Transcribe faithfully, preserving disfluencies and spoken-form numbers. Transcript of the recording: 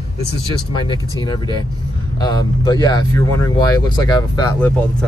This is just my nicotine every day. Um, but yeah, if you're wondering why it looks like I have a fat lip all the time.